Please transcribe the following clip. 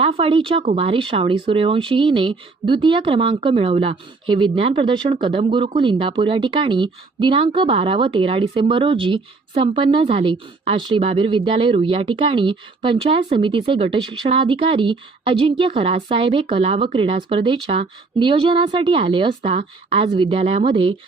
सराफवाडीच्या कुमारी श्रावणी सूर्यवंशी हिने द्वितीय क्रमांक मिळवला. हे विज्ञान प्रदर्शन कदम गुरुकुल इंदापूर या ठिकाणी दिनांक 12 व 13 डिसेंबर रोजी संपन्न झाले. आज श्री बाबीर विद्यालय रुई या ठिकाणी पंचायत समितीचे गटशिक्षणाधिकारी अजिंक्य खरात साहेब हे कला व क्रीडा स्पर्धेच्या नियोजनासाठी आले असता आज विद्यालयामध्ये.